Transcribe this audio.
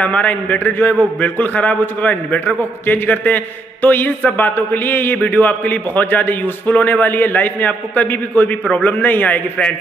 हमारा इन्वर्टर जो है वो बिल्कुल ख़राब हो चुका है, इन्वर्टर को चेंज करते हैं। तो इन सब बातों के लिए ये वीडियो आपके लिए बहुत ज़्यादा यूज़फुल होने वाली है। लाइफ में आपको कभी भी कोई भी प्रॉब्लम नहीं आएगी फ्रेंड्स।